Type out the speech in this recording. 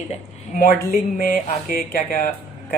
Modelling में आगे क्या क्या?